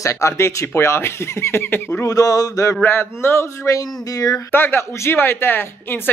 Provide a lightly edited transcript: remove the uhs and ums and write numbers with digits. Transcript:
Se rdeči pojavi. Rudolph the Red-Nosed Reindeer. Tako da uživajte in se.